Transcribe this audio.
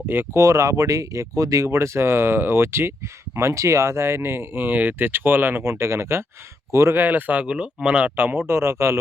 ఎక్కువ రాబడి, ఎక్కువ దిగుబడి వచ్చి మంచి ఆదాయాన్ని తెచ్చుకోవాలనుకుంటే కనుక కూరగాయల సాగులో మన టమోటో రకాలు.